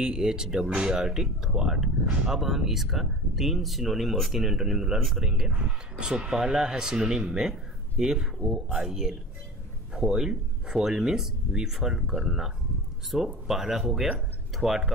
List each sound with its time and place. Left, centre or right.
0.0 s speech: centre
4.9 s speech: centre
5.2 s speech: centre
8.4 s speech: right; by 14.8 s centre